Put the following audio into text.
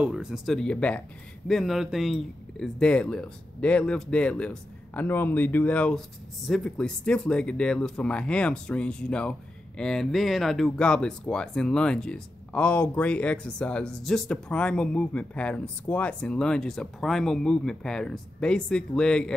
Shoulders instead of your back. Then another thing is deadlifts. Deadlifts, deadlifts. I normally do those, specifically stiff-legged deadlifts for my hamstrings, you know. And then I do goblet squats and lunges. All great exercises, just the primal movement patterns. Squats and lunges are primal movement patterns. Basic leg